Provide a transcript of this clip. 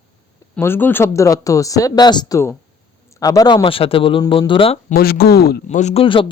মশগুল শব্দের অর্থ হচ্ছে ব্যস্ত। আবারও আমার সাথে বলুন বন্ধুরা, মশগুল। মশগুল শব্দ।